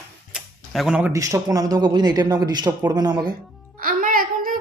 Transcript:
এখন আমাকে ডিস্টার্ব করো না, আমি তোমাকে বলছি না এই টাইমটা আমাকে ডিস্টার্ব করবে না আমাকে। আমার এখন তো।